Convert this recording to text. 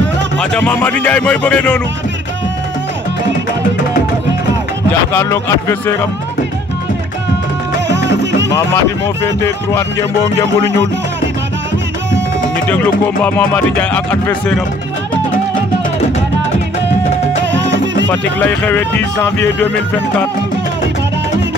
Aca Mamady Ndiaye mooy bëre noonu, jàkkaarloog adversaire am. Mamady moo féete droite, ngembo ngembo lu ñuul. Ñu déglu combat Mamady Ndiaye ak adversaire am. Fatick lay xewe 10 janvier 2024.